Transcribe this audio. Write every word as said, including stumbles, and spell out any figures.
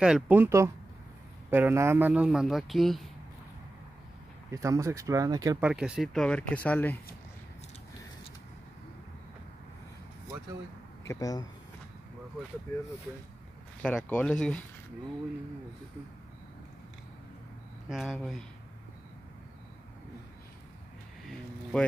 Del punto, pero nada más nos mandó aquí. Estamos explorando aquí el parquecito a ver qué sale. Guacha, güey. ¿Qué pedo? Bajo esta piedra, güey. Caracoles, güey. No, güey, no, no. Ah, güey. Pues.